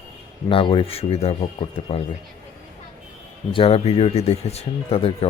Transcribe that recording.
নাগরিক সুবিধা ভোগ করতে পারবে। যারা ভিডিওটি দেখেছেন তাদেরকে।